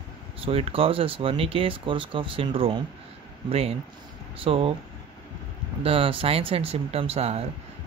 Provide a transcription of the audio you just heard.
So it causes Wernicke-Korsakoff syndrome brain. So the signs and symptoms are